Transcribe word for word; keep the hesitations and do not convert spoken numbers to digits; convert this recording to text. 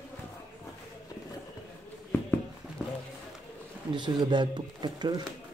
This is a back protector.